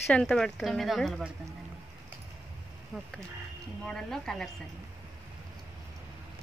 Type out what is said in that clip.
ఎంత పడుతుంది? 900 పడుతుందండి. ఓకే. ఈ మోడల్లో కలర్స్ అండి.